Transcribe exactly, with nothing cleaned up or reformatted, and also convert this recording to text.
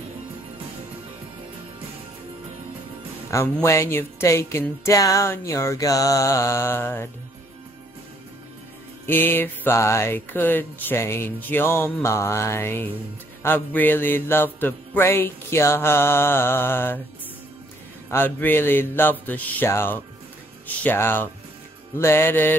And when you've taken down your guard, if I could change your mind, I'd really love to break your heart. I'd really love to shout, shout, let it.